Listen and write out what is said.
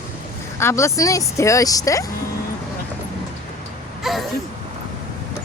Ablasını istiyor işte.